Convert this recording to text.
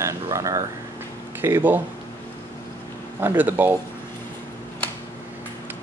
And run our cable under the bolt.